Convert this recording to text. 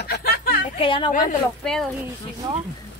Es que ya no aguanto los pedos y si no.